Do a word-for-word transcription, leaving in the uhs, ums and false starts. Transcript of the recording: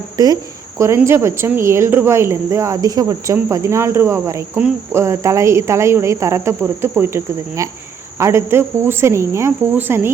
பட்டு குறைஞ்சபட்சம் ஏழு ரூபாயிலேருந்து அதிகபட்சம் பதினாலு ரூபா வரைக்கும் தலை தலையுடைய தரத்தை பொறுத்து போயிட்டுருக்குதுங்க. அடுத்து பூசணிங்க. பூசணி.